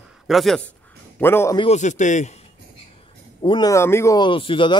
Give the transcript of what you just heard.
Gracias. Bueno, amigos, un amigo ciudadano.